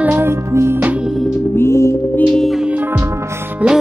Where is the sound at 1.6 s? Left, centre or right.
Left.